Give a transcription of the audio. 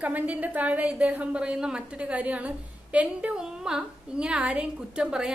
കമന്റിന്റെ താഴെ ഇദ്ദേഹം പറയുന്ന മറ്റൊരു കാര്യമാണ്, എന്റെ ഉമ്മ ഇങ്ങനെ ആരെയും കുറ്റം പറയാൻ